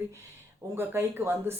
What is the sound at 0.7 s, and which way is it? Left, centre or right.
Speech, right.